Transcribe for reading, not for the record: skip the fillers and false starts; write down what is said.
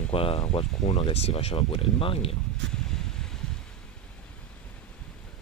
Qualcuno che si faceva pure il bagno.